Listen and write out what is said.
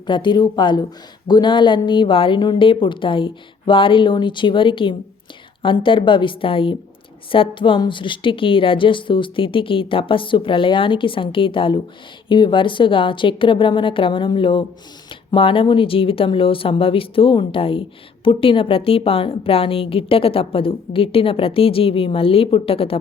ప్రతిరూపాలు. గుణాలన్నీ వారి నుండే పుడతాయి. వారిలోని చివరికి అంతర్భవిస్తాయి. సత్వం సృష్టికి, రజస్సు స్థితికి, తపస్సు ప్రళయానికి సంకేతాలు. ఇవి వరుసగా చక్రభ్రమణ క్రమంలో మానవుని జీవితంలో సంభవిస్తూ ఉంటాయి. పుట్టిన ప్రతి ప్రాణి గిట్టక తప్పదు. గిట్టిన ప్రతి జీవి మళ్ళీ పుట్టక తప్పదు.